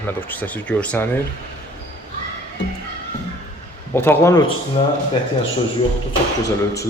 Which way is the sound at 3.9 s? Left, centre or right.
Centre.